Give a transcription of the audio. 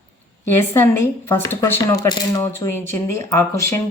Yes అండి, first question ఒకటే no చూపించింది. ఆ క్వశ్చన్.